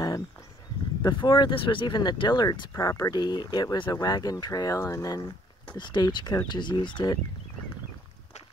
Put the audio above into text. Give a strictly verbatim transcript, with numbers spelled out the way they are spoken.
Um, before this was even the Dillard's property, it was a wagon trail, and then the stagecoaches used it.